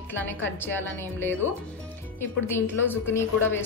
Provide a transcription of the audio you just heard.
ఇట్లానే కట్ చేయాలని ఏం లేదు. ఇప్పుడు దీంట్లో జుకినీ కూడా.